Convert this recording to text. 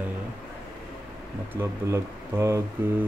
है, मतलब लगभग।